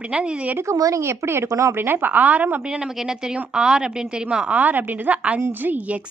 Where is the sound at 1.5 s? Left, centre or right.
Right.